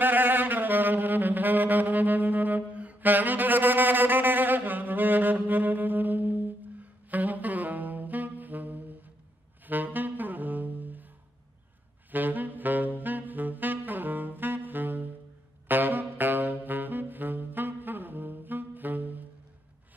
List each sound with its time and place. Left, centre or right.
0.0 s saxophone: right
12.1 s saxophone: right